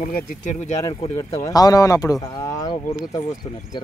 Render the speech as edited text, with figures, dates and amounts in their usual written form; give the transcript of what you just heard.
మామూలుగా జిచ్చెడుకు జానెడు కోటి పెడతావా? అవునవును, అప్పుడు బాగా పొడుగుతా పోస్తున్నారు.